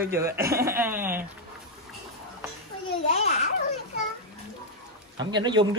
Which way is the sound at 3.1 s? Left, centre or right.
Centre.